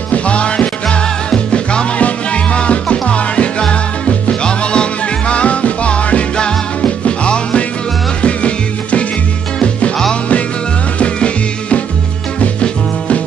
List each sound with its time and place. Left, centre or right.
0.1 s music: left
11.0 s music: left